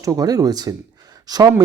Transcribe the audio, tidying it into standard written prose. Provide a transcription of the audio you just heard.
ঘরে রয়েছেন। সব।